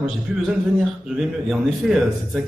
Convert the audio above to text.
Moi, j'ai plus besoin de venir, je vais mieux. Et en effet, c'est de ça.